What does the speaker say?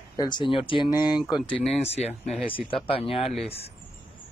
El señor tiene incontinencia, necesita pañales.